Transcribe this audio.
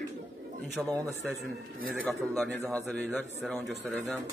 İnşallah onu da sizlər üçün necə qatılırlar, necə hazırlayırlar, sizlərə onu göstərəcəm.